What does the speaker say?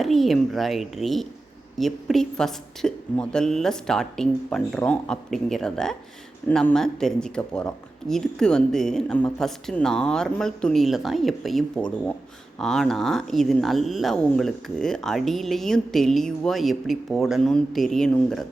ஆரி embroidery எப்படி first முதல்ல starting பண்ணுறோம் அப்படிங்கிறத நம்ம தெரிஞ்சிக்க போகிறோம். இதுக்கு வந்து நம்ம ஃபஸ்ட்டு நார்மல் துணியில் தான் எப்பயும் போடுவோம். ஆனால் இது நல்லா உங்களுக்கு அடியிலையும் தெளிவாக எப்படி போடணும்னு தெரியணுங்கிறது.